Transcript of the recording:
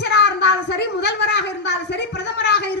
இருந்தாலும் சரி, முதல்வராக இருந்தாலும் சரி, பிரதமராக.